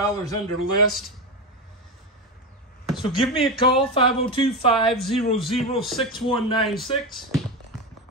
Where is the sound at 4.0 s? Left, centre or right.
Centre.